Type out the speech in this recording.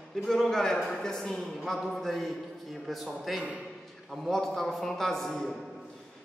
Liberou, galera, porque assim, uma dúvida aí que o pessoal tem, a moto tava fantasia.